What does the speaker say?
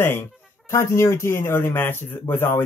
Continuity in early matches was always